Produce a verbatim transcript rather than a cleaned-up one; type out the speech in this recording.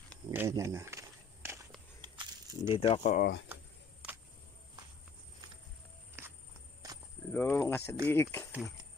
Ganyan na. Dito ako oh. Hello mga sadik.